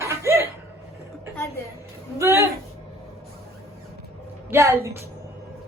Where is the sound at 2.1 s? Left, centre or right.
Centre.